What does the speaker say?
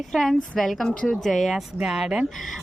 Friends, welcome to Jaya's garden.